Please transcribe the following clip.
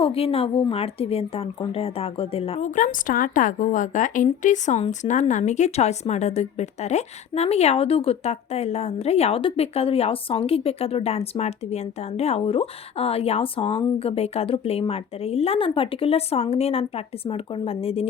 ಹೋಗಿ ನಾವು ಮಾಡ್ತೀವಿ ಅಂತ ಅಂದ್ಕೊಂಡ್ರೆ ಅದಾಗೋದಿಲ್ಲ. ಪ್ರೋಗ್ರಾಮ್ ಸ್ಟಾರ್ಟ್ ಆಗುವಾಗ ಎಂಟ್ರಿ ಸಾಂಗ್ಸ್ನ ನಮಗೆ ಚಾಯ್ಸ್ ಮಾಡೋದಕ್ಕೆ ಬಿಡ್ತಾರೆ. ನಮಗೆ ಯಾವುದು ಗೊತ್ತಾಗ್ತಾ ಇಲ್ಲ ಅಂದರೆ, ಯಾವುದಕ್ಕೆ ಬೇಕಾದರೂ, ಯಾವ ಸಾಂಗಿಗೆ ಬೇಕಾದರೂ ಡ್ಯಾನ್ಸ್ ಮಾಡ್ತೀವಿ ಅಂತ ಅಂದರೆ, ಅವರು ಯಾವ ಸಾಂಗ್ ಬೇಕಾದರೂ ಪ್ಲೇ ಮಾಡ್ತಾರೆ. ಇಲ್ಲ, ನಾನು ಪರ್ಟಿಕ್ಯುಲರ್ ಸಾಂಗ್ನೇ ನಾನು ಪ್ರಾಕ್ಟೀಸ್ ಮಾಡ್ಕೊಂಡು ಬಂದಿದ್ದೀನಿ.